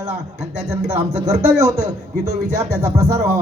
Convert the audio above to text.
आणि त्याच्यानंतर आमचं कर्तव्य होतं की तो विचार त्याचा प्रसार व्हावा.